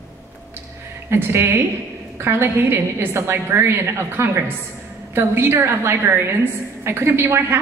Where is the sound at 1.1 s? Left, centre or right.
Right.